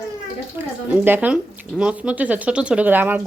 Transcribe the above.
দেখেন মচমচে ছোট ছোট করে আমার।